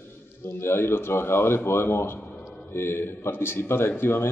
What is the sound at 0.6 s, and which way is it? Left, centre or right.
Speech, left.